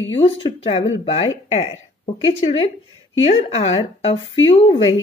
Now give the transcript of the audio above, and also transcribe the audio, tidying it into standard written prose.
Use to travel by air. Okay children, here are a few